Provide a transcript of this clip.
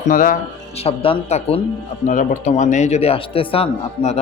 আপনারা সাবধান থাকুন। আপনারা বর্তমানে যদি আসতে চান, আপনারা।